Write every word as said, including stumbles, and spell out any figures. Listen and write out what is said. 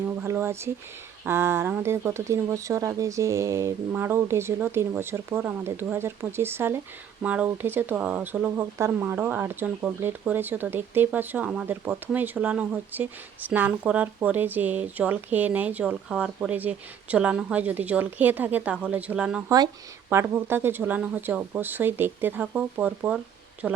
ভালো আছি। আর আমাদের গত তিন বছর আগে যে মাড়ো উঠেছিল, তিন বছর পর আমাদের দু হাজার পঁচিশ সালে মাড়ো উঠেছে। তো ষোলো ভক্তার মাড়ো আটজন কমপ্লিট করেছে। তো দেখতেই পাচ্ছ আমাদের প্রথমেই ঝোলানো হচ্ছে। স্নান করার পরে যে জল খেয়ে নেয়, জল খাওয়ার পরে যে ঝোলানো হয়, যদি জল খেয়ে থাকে তাহলে ঝোলানো হয়। পাটভোক্তাকে ঝোলানো হচ্ছে, অবশ্যই দেখতে থাকো পরপর। ঝোলা।